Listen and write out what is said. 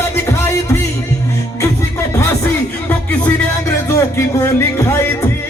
दिखाई थी, किसी को फांसी तो किसी ने अंग्रेजों की गोली खाई थी.